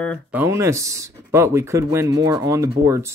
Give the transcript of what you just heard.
Bonus. But we could win more on the board.